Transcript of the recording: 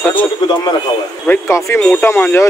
अच्छा, गोदाम में रखा हुआ है भाई, काफी मोटा मांझा है।